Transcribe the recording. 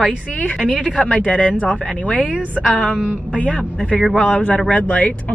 Spicy. I needed to cut my dead ends off anyways. But yeah, I figured while I was at a red light on